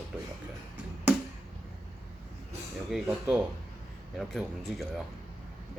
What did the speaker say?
또 이렇게 여기 이것도 이렇게 움직여요.